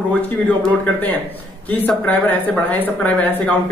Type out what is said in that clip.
रोज की video upload करते हैं कि सब्सक्राइबर ऐसे बढ़ाएं, सब्सक्राइबर ऐसे काउंट।